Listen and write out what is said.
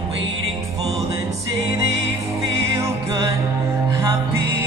Waiting for the day they feel good, happy.